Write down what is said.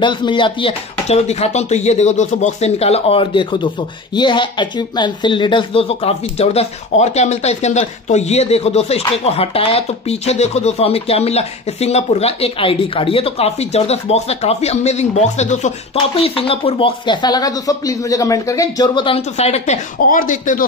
Needles मिल जाती है। चलो दिखाता हूँ। तो ये देखो दोस्तों बॉक्स से निकाला और देखो दोस्तों ये है HB pencil needles दोस्तों, काफी जबरदस्त। और क्या मिलता है इसके अंदर, तो ये देखो दोस्तों स्टे को हटाया तो पीछे देखो दोस्तों हमें क्या मिला, सिंगापुर का एक आईडी कार्ड। ये तो काफी जबरदस्त बॉक्स है, काफी अमेजिंग बॉक्स है दोस्तों। तो आपको ये सिंगापुर बॉक्स कैसा लगा दोस्तों प्लीज मुझे कमेंट करके जरूर बताना। तो साइड रखते हैं और देखते हैं।